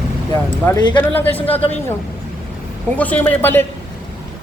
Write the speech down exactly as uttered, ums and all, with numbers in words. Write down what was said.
Yan. Bali, ganun lang guys ang gagawin nyo. Kung gusto nyo maibalik.